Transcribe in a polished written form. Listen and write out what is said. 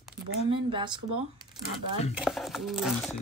Bowman basketball, not bad. Ooh.